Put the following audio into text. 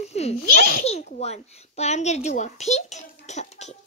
A pink one. But I'm going to do a pink cupcake.